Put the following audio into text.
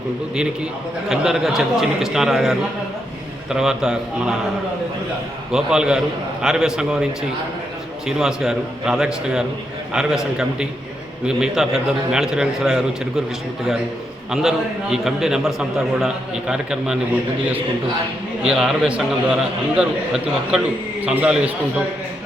దీనికి కన్వీనర్గా చిన్ని కృష్ణారావు గారు, తర్వాత మన గోపాల్ గారు, ఆర్వే సంఘం నుంచి శ్రీనివాస్ గారు, రాధాకృష్ణ గారు, ఆర్వే సంఘం కమిటీ, మిగతా పెద్దలు మేళచరి వెంకటేశ్వరరావు గారు, చెరుకూరు కృష్ణమూర్తి గారు, అందరూ ఈ కమిటీ మెంబర్స్ అంతా కూడా ఈ కార్యక్రమాన్ని ముందు చేసుకుంటూ ఈ ఆర్వే సంఘం ద్వారా అందరూ ప్రతి ఒక్కళ్ళు చందాలు వేసుకుంటూ.